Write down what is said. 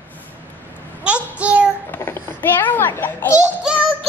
Thank you. Bear what? Thank you.